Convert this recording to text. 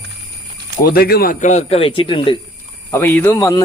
കൊതുക് മക്കളൊക്കെ വെച്ചിട്ടുണ്ട്. അപ്പൊ ഇതും വന്ന്.